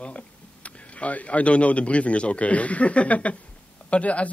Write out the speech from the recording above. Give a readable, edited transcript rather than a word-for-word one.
I don't know, the briefing is okay. Huh? But as